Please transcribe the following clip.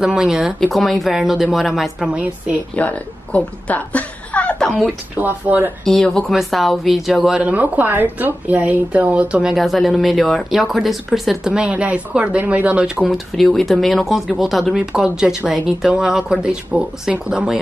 Da manhã. E como é inverno, demora mais pra amanhecer. E olha como tá. Tá muito frio lá fora. E eu vou começar o vídeo agora no meu quarto. E aí, então, eu tô me agasalhando melhor. E eu acordei super cedo também, aliás. Acordei no meio da noite com muito frio. E também eu não consegui voltar a dormir por causa do jet lag. Então eu acordei, tipo, 5 da manhã.